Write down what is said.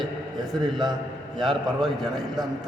ಹೆಸರಿಲ್ಲ, ಯಾರ ಪರವಾಗಿ ಜನ ಇಲ್ಲ ಅಂತ.